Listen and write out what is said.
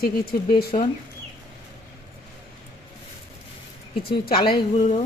কিছু বেসন, কিছু চালের গুঁড়ো।